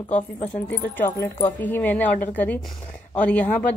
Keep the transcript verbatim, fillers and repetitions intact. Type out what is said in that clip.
Coffee पसंद थी तो चॉकलेट कॉफ़ी ही मैंने ऑर्डर करी। और यहाँ पर।